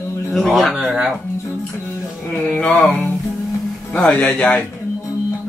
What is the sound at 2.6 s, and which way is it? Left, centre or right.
Speech, centre.